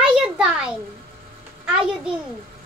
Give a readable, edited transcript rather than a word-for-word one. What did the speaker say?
Iodine. Iodine.